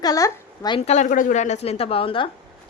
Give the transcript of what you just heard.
Colour, wine colour కూడా చూడండి అసలు ఎంత బాగుందో.